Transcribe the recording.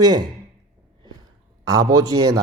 후에 아버지의